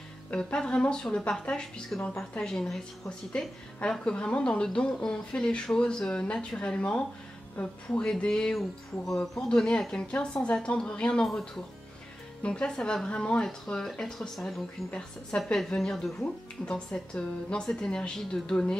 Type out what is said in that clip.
Pas vraiment sur le partage, puisque dans le partage il y a une réciprocité, alors que vraiment dans le don, on fait les choses naturellement pour aider ou pour donner à quelqu'un sans attendre rien en retour. Donc là, ça va vraiment être ça. Donc une personne, ça peut être venir de vous, dans cette énergie de donner.